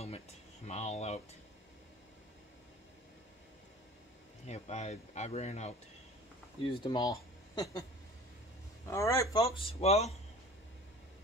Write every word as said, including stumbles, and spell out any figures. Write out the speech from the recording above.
Moment. I'm all out. Yep, I, I ran out. Used them all. Alright, folks. Well,